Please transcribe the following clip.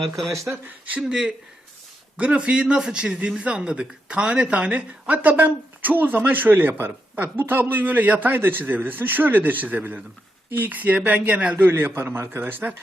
Arkadaşlar. Şimdi grafiği nasıl çizdiğimizi anladık. Tane tane. Hatta ben çoğu zaman şöyle yaparım. Bak bu tabloyu böyle yatay da çizebilirsin. Şöyle de çizebilirdim. X, Y ben genelde öyle yaparım arkadaşlar.